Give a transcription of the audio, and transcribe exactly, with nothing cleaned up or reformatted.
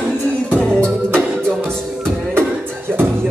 Thing. You're my sweet thing. You're, you're.